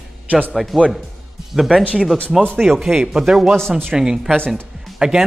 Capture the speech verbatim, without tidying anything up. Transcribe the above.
just like wood. The benchy looks mostly okay, but there was some stringing present. Again,